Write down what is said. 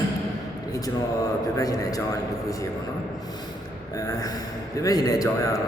ဒီကျွန်တော်ပြောပြချင်တဲ့အကြောင်းအရာတစ်ခုရှိရပါတော့။အဲပြောပြချင်တဲ့အကြောင်းအရာတော့